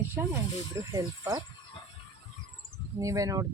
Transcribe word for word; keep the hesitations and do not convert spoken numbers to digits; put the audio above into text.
And ಇಬ್ಬರು helper. ನೀವೇ ನೋಡ್ತಾ.